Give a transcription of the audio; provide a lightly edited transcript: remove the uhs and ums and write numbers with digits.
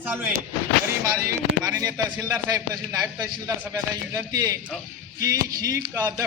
चालू आहे. तरी माझी माननीय तहसीलदार साहेब तसेच नायब तहसीलदार साहेब यांना विनंती आहे की ही.